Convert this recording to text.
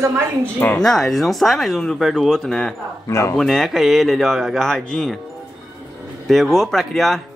Mais lindinha. Não, eles não saem mais um do perto do outro, né? Não. A boneca e ele ali, ó, agarradinho. Pegou pra criar.